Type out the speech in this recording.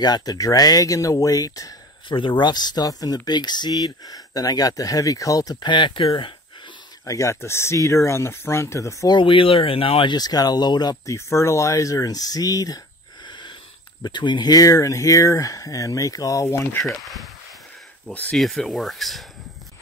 Got the drag and the weight for the rough stuff and the big seed. Then I got the heavy cultipacker. I got the seeder on the front of the four-wheeler, and now I just got to load up the fertilizer and seed between here and here and make all one trip. We'll see if it works.